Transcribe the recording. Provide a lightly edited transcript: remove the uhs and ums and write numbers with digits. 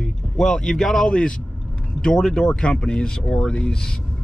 Well, you've got all these door-to-door companies or these